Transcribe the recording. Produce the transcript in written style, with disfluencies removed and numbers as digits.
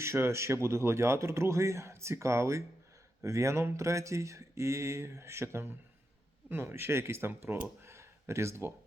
Що ще буде Гладіатор другий, цікавий, Веном третій і ще там, ну, ще якийсь там про Різдво.